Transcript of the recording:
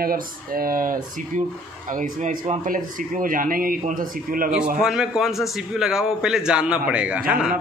अगर CPU, अगर इसमें इसको हम पहले CPU को जानेंगे कि कौन सा CPU लगा हुआ है। इस फोन में कौन सा CPU लगा हुआ वो पहले जानना पड़ेगा, है ना?